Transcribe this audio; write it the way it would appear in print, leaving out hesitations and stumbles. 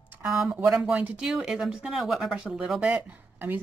What I'm going to do is I'm just going to wet my brush a little bit. I'm using